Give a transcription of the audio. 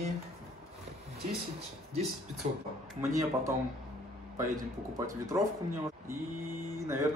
10 500. Мне потом поедем покупать ветровку мне. И, наверное,